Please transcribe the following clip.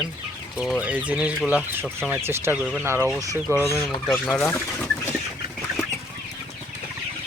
তো এই জিনিসগুলা সবসময় চেষ্টা করবেন। আর অবশ্যই গরমের মধ্যে আপনারা।